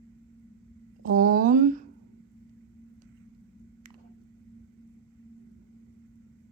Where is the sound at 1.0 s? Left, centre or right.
Right.